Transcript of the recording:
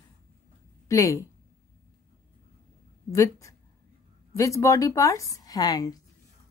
Play with which body parts? Hands.